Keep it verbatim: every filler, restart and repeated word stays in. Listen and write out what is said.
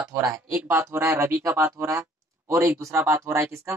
हो रहा है, एक बात हो रहा है रबी का बात हो रहा है और एक दूसरा बात हो रहा है किसका?